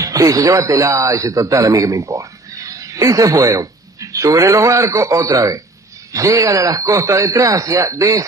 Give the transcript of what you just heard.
Y dice, llévatela, dice, total, a mí que me importa. Y se fueron. Suben en los barcos otra vez. Llegan a las costas de Tracia.